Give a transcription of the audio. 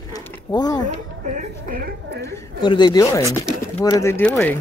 Whoa. What are they doing? What are they doing?